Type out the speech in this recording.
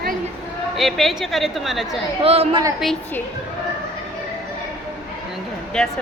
ए, प्यायचे का रे तुम्हाला चहा? हो, मला प्यायचे. घ्या, द्या.